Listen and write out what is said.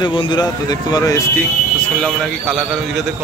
বন্ধুরা, তো দেখতে পারো এসকিং। তো শুনলাম নাকি কালাকার মিউজিকেতে।